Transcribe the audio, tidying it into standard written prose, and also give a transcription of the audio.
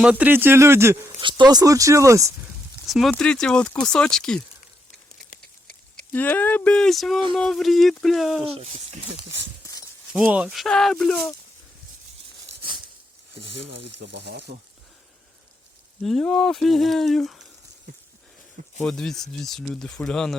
Смотрите, люди, что случилось? Смотрите, вот кусочки. Єбись воно в рід, бля. Во, ще, бля. Фольги навіть забагато. Я офігею. О, дивіться, дивіться, люди, фольга.